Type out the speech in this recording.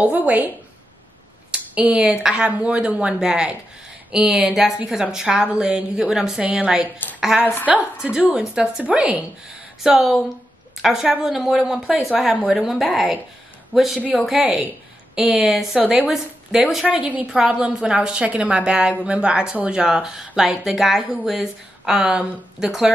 Overweight and I have more than one bag. And that's because I'm traveling. You get what I'm saying? Like, I have stuff to do and stuff to bring. So I was traveling to more than one place, so I have more than one bag, which should be okay. And so they was trying to give me problems when I was checking in my bag. Remember I told y'all, like, the guy who was the clerk.